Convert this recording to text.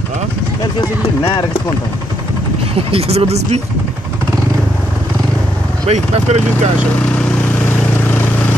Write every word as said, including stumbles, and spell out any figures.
Hã? Quero que eu nada que se conta. Isso acontece? Bem, tá esperando de caixa.